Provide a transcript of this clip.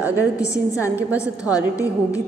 अगर किसी इंसान के पास अथॉरिटी होगी।